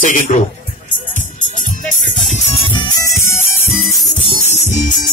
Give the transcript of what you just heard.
செய்கின்றோம்.